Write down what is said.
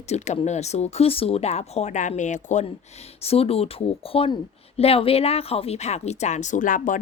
จุดกำเนิดสู คือสูด่าพ่อด่าแม่คน สูดูถูกคน แล้วเวลาเขาวิพากษ์วิจารณ์ สูรับบ่